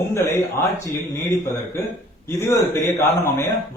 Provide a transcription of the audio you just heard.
உங்களை ஆட்சியில் நீடிப்பதற்கு இதுவே ஒரு பெரிய காரணம் அமைய.